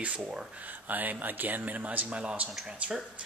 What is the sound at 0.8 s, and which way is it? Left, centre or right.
Speech, right.